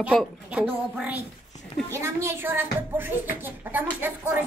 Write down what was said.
Я добрый. И на мне еще растут пушистики, потому что скоро.